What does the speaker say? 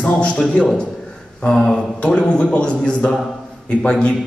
Знал, что делать. То ли он выпал из гнезда и погиб.